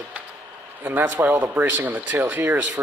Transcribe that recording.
And that's why all the bracing on the tail here is for